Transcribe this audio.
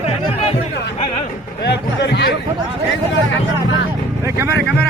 Camera.